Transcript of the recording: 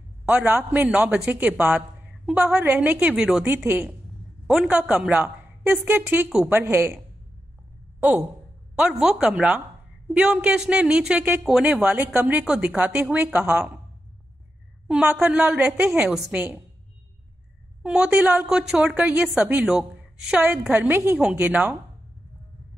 और रात में 9 बजे के बाद बाहर रहने के विरोधी थे। उनका कमरा इसके ठीक ऊपर है। ओ, और वो कमरा, ब्योमकेश ने नीचे के कोने वाले कमरे को दिखाते हुए कहा, माखनलाल रहते हैं उसमें। मोतीलाल को छोड़कर ये सभी लोग शायद घर में ही होंगे ना?